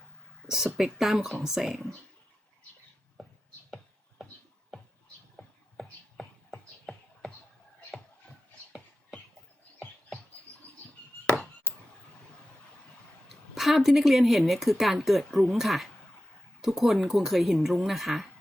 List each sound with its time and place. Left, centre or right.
0.4 s speech: centre
5.4 s music: centre
11.7 s a sound: left
13.2 s speech: centre